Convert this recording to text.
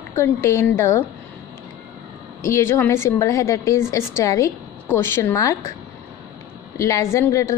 Contain the, ये जो हमें सिंबल है that is asterisk, question mark, less than, greater.